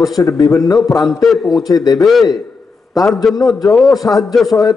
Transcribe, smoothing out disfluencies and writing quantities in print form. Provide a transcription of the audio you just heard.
বিভিন্ন প্রান্তে পৌঁছে দেবে, তার জন্য যত সাহায্য সহায়তা।